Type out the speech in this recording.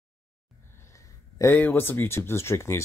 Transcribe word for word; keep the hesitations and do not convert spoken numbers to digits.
Hey, what's up YouTube? This is Drake News.